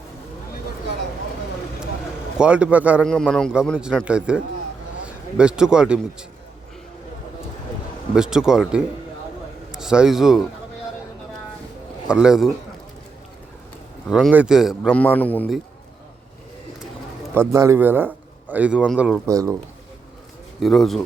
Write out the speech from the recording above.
Quality ప్రకారంగా మనం గమనించినట్లయితే బెస్ట్ క్వాలిటీ మిర్చి, best quality, size పర్లేదు, రంగు అయితే బ్రహ్మాండంగా ఉంది. 14,500 రూపాయలు ఈరోజు.